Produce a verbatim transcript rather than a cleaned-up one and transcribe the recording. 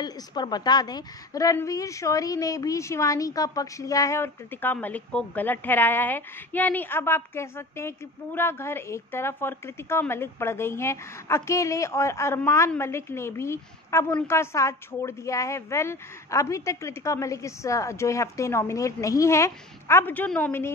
इस पर बता दें, रणवीर शौरी ने भी शिवानी का पक्ष लिया है और कृतिका मलिक को गलत ठहराया है। यानी अब आप कह सकते हैं कि पूरा घर एक तरफ और कृतिका मलिक पड़ गई हैं अकेले, और अरमान मलिक ने भी अब उनका साथ छोड़ दिया है। वेल, अभी तक कृतिका मलिक इस जो हफ्ते नॉमिनेट नहीं है। अब जो नॉमिनेशन।